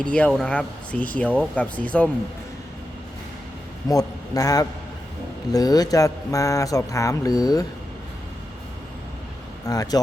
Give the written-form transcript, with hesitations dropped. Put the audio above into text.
เดียวนะครับ สีเขียวกับสีส้ม หมดนะครับ หรือจะมาสอบถามหรือ จ